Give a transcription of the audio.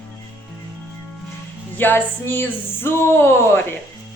Ясні зорі.